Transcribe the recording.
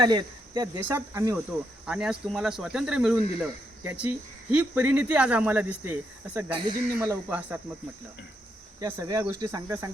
झालेत त्या देशात आम्ही होतो आणि आज तुम्हाला स्वातंत्र्य मिळवून दिलं, त्याची ही परिणिती आज आम्हाला दिसते, असं गांधीजींनी मला उपहासात्मक म्हटलं. या सगळ्या गोष्टी सांगता सांगता.